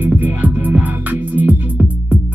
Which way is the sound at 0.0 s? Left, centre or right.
Right.